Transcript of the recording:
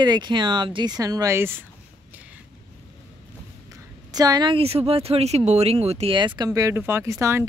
देखें आप जी sunrise. China की सुबह थोड़ी सी बोरिंग होती है as compare to Pakistan.